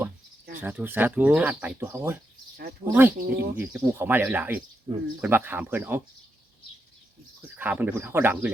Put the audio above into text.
สาธุสาธุ ธาตุไปตัวโอ้ย สาธุ โอ้ยนี่อีกปูเขามาแล้วล่ะเอ้ยเพิ่นว่าขามเพิ่นเอ้าขามเพิ่นไปพุ่นเขาดังอยู่